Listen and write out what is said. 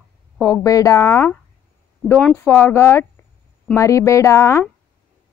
ಹೋಗಬೇಡ. Don't forget, ಮರಿಬೇಡ.